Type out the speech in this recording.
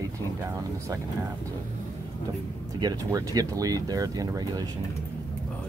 18 down in the second half to get it to where to get the lead there at the end of regulation.